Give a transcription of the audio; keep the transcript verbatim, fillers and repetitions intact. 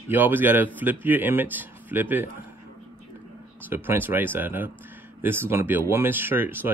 You always gotta flip your image, flip it so it prints right side up. This is gonna be a woman's shirt, so I